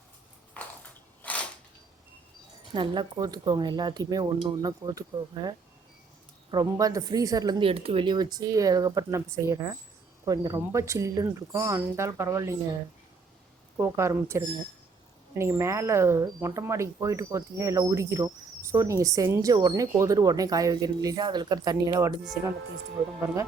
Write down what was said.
நல்லா கோத்துக்கோங்க, எல்லாத்தையுமே ஒன்று ஒன்றா கோத்துக்கோங்க. ரொம்ப அந்த ஃப்ரீசர்லேருந்து எடுத்து வெளியே வச்சு அதுக்கப்புறம் நான் இப்போ செய்கிறேன். கொஞ்சம் ரொம்ப சில்லுன்னு இருக்கும், இருந்தாலும் பரவாயில்லைங்க, கோக்க ஆரம்பிச்சிருங்க. நீங்கள் மேலே மொட்டை மாடிக்கு போயிட்டு கோத்திங்கன்னா எல்லாம் உருகிரும். ஸோ நீங்கள் செஞ்ச உடனே கோத்துட்டு உடனே காய வைக்கணும். இல்லைன்னா அதில் இருக்கிற தண்ணியெல்லாம் வடிஞ்சிச்சின்னா அந்த டேஸ்ட்டு போயிடும் பாருங்கள்.